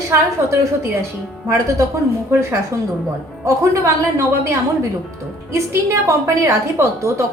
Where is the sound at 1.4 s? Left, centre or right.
Right.